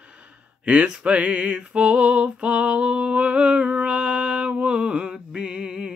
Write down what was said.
His faithful follower I would be.